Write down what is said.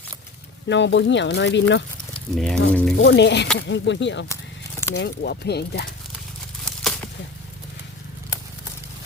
นอโบเหี่ยวน้อยวินเนาะ แหนงหนึ่ง โอ้แหนงโบเหี่ยวแหนงอวบแหงจ้ะ